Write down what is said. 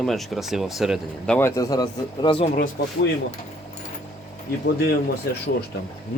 Менш красиво всередині. Давайте зараз разом розпакуємо і подивимося, що ж там.